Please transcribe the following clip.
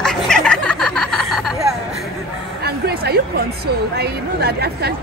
Yeah. And Grace, are you consoled? I know that the African